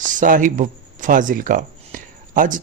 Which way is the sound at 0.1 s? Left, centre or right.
Right.